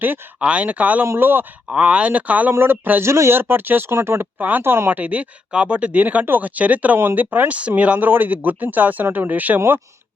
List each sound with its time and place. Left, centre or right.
0.3 s speech: right
1.0 s speech: right
1.7 s speech: right
2.5 s speech: right
3.0 s speech: right
3.3 s speech: right
3.9 s speech: right
4.4 s speech: right
4.6 s speech: right
4.9 s speech: right
8.0 s speech: right
9.0 s speech: right
9.3 s speech: right
9.6 s speech: right